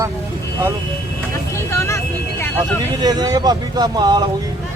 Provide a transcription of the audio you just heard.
آ لو۔ اصلی دو نا، اصلی چ لینا۔ اصلی وی دے دیاں گے بھابی، کمال ہو گئی۔